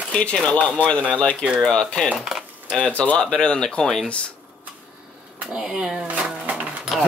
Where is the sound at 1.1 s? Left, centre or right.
Left.